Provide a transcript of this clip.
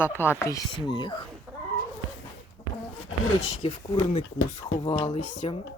Лопатий сніг. Курочки в курнику сховалися.